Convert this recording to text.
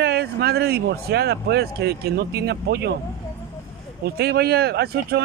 Es madre divorciada, pues, que no tiene apoyo. Usted vaya, hace 8